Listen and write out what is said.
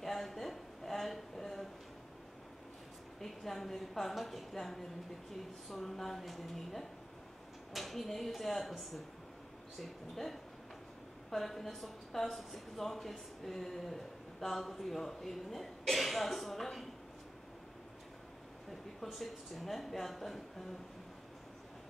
Elde el eklemleri, parmak eklemlerindeki sorunlar nedeniyle yine yüzeyel ısı şeklinde parafine soktuktan sonra 8-10 kez daldırıyor elini. Daha sonra bir poşet içine veyahut da